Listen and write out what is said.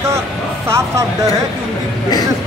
का साफ साफ डर है कि उनकी बिजनेस।